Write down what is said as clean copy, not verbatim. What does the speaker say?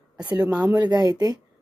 అసలు మామూలుగా అయితే.